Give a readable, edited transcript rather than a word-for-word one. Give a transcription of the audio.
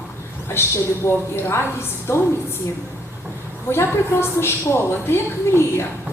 А ще любов і радість в домі цім. Моя прекрасна школа, ти як мрія.